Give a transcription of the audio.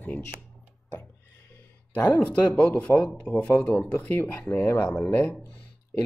2 G. طيب تعالى نفترض برضه فرض، هو فرض منطقي وإحنا ياما عملناه.